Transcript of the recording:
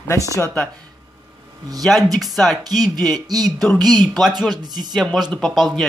На счета Яндекса, Киви и другие платежные системы можно пополнять.